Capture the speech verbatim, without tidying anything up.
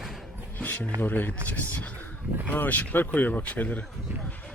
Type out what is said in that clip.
Şimdi oraya gideceğiz. Ha, ışıklar koyuyor bak şeyleri.